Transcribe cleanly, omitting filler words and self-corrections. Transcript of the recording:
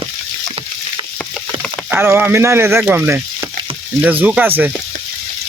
আর আমি নাইলে দেখবাম নে, জুক আছে।